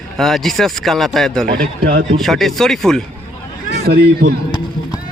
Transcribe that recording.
Jesus Kalna তায়ের দলে। অনেকটা দূর। শটে শরীফুল। শরীফুল।